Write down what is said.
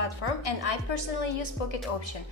Platform, and I personally use Pocket Option.